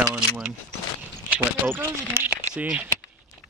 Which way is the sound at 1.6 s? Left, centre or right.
Right.